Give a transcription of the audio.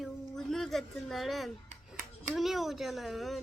오늘 같은 날은 눈이 오잖아요.